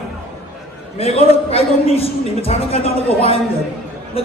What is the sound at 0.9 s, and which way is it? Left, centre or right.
A man's voice, centre.